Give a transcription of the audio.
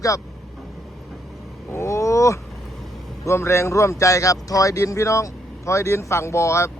ครับ โอ้ ร่วมแรงร่วมใจครับ ทอยดินพี่น้อง ทอยดินฝั่งบ่อครับ